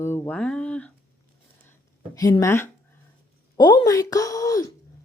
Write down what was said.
ว้า เห็นไหม Oh my god.